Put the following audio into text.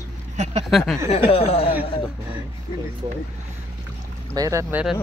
Bayaran, bayaran.